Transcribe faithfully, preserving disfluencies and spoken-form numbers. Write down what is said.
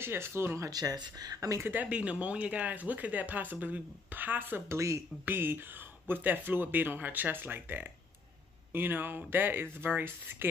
She has fluid on her chest. I mean, could that be pneumonia, guys? What could that possibly possibly be with that fluid being on her chest like that? You know, that is very scary.